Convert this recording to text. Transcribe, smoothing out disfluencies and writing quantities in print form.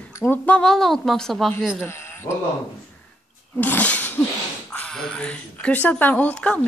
Unutmam vallahi unutmam, sabah veririm. Vallahi unutursun. Kürşat, ben unutkan mıyım?